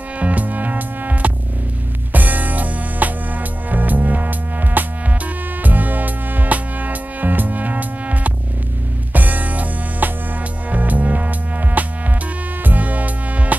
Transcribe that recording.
(no speech)